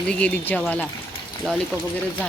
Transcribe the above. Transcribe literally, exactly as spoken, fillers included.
गेली जेवायला. लॉलीपॉप वगैरे झालं.